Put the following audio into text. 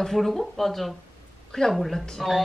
부르고 맞아. 그냥 몰랐지.